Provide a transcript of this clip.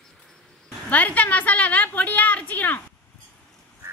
வறுத்த மசாலாவை பொடியாக அரைச்சிக்கிறோம்.